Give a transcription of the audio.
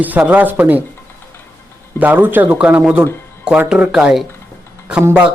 सर्रासपणे दारूच्या दुकानामधून क्वार्टर काय, खंबा.